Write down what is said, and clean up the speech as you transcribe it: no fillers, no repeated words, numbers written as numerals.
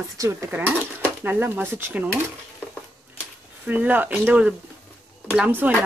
மசிச்சு விட்டுக்கிறேன். நல்லா மசிச்சுக்கணும். ஃபுல்லாக எந்த ஒரு ப்ளம்ஸும் இல்லாமல்.